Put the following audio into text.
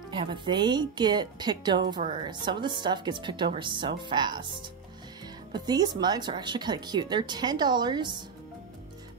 Yeah, but they get picked over. Some of the stuff gets picked over so fast. But these mugs are actually kind of cute. They're $10.